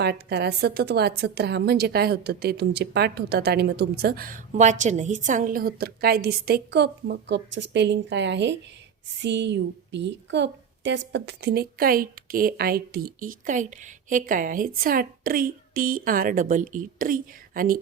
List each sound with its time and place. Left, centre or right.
0.0 s a woman's voice: right